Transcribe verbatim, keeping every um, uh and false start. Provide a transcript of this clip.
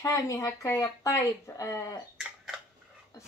حامي هكايا طايب آه.